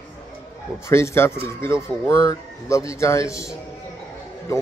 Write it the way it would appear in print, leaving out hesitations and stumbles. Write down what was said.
Well, praise God for this beautiful word. Love you guys. Don't